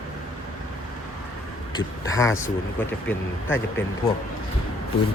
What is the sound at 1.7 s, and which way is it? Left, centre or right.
Speech, centre.